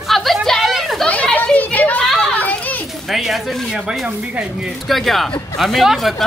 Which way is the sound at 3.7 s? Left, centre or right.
Centre.